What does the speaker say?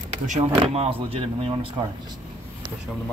Go show them how many miles legitimately on this car. Just go show them the miles.